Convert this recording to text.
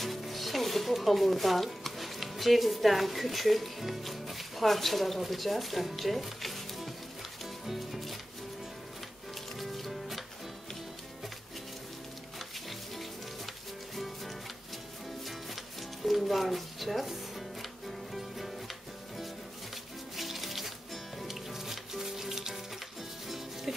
Şimdi bu hamurdan cevizden küçük parçalar alacağız önce. Yuvarlayacağız.